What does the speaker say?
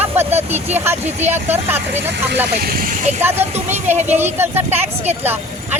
पद्धतीची हा जिजिया कर तातडीनं थांबला पाहिजे. एकदा जर तुम्ही व्हेकलचा टॅक्स घेतला आणि